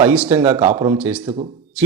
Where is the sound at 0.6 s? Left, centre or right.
Right.